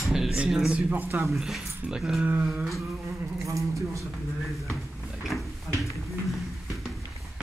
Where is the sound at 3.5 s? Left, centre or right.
Right.